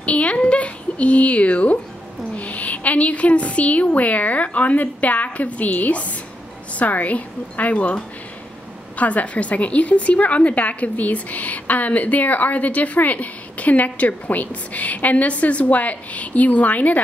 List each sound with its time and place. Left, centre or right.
0.0 s a woman's voice: left